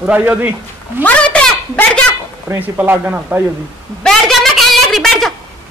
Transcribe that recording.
उरा आइयो जी। मरो ते, बैठ जा। प्रिंसिपल आगे ना बताइयो जी। बैठ जा, मैं कहने लग रही, बैठ जा।